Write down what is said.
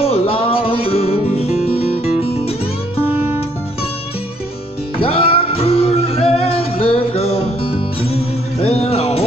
Lot of blues. Got good liquor and a